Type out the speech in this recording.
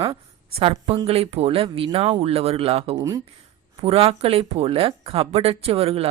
சர்ப்பங்களைப் போல வினா உள்ளவர்களாகவும் புறாக்களைப் போல கபடற்றவர்களாகவும்.